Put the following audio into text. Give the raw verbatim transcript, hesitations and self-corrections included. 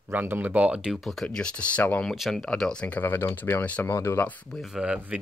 Randomly bought a duplicate just to sell on, which I, I don't think I've ever done, to be honest. I more do that with uh, video.